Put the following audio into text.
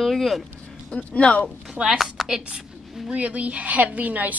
Really good. No, it's really heavy, nice.